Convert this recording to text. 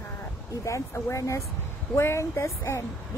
events awareness, wearing this and